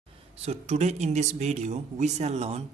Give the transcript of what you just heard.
So today in this video we shall learn